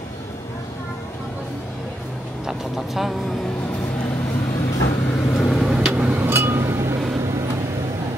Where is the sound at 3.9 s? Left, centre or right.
Left.